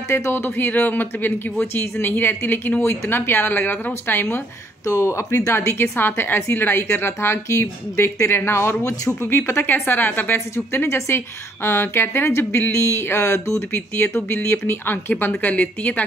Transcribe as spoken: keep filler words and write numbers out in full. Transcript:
तो तो फिर मतलब यानी कि वो चीज़ नहीं रहती, लेकिन वो इतना प्यारा लग रहा था ना उस टाइम। तो अपनी दादी के साथ ऐसी लड़ाई कर रहा था कि देखते रहना। और वो छुप भी पता कैसा रहा था, वैसे छुपते ना जैसे आ, कहते हैं ना जब बिल्ली दूध पीती है तो बिल्ली अपनी आंखें बंद कर लेती है।